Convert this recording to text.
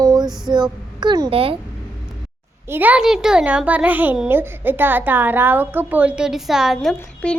Rose ഒക്കെ ഉണ്ട്. ഇതാണ് കേട്ടോ ഞാൻ പറഞ്ഞ ഹെന്ന് താറാവൊക്കെ പോലത്തെ ഒരു സാധനം. പിന്നെ.